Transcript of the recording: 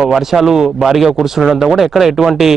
వర్షాలు భారీగా కురుస్తుండడంతో కూడా ఎక్కడ ఎటువంటి